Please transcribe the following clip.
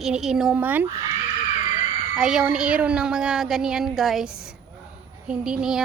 Iniinuman. Ayaw ni Aaron ng mga ganyan, guys. Hindi niya.